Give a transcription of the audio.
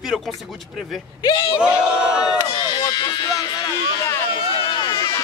Eu consigo te prever.